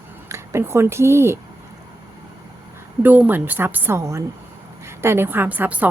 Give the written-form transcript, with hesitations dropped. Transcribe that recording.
เป็นคนที่ ดูเหมือนซับซ้อน แต่ในความซับซ้